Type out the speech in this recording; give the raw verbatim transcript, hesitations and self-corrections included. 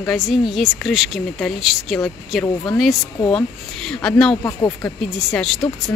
Магазине есть крышки металлические лакированные СКО. Одна упаковка пятьдесят штук, цена.